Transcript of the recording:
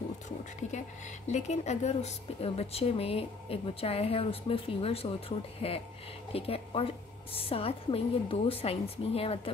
Throat, ठीक है। लेकिन अगर उस बच्चे में, एक बच्चा आया है और उसमें fever, sore throat है, ठीक है, और साथ में ये दो साइंस भी हैं, मतलब।